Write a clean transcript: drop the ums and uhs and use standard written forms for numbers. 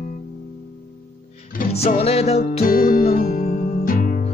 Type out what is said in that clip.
Il sole d'autunno.